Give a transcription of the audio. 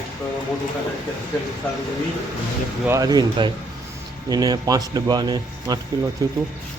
એક મોઢું કાઢે અત્યારે ચાલુ એક જો અરવિંદભાઈ, એને 5 ડબ્બા અને 8 કિલો થયું હતું.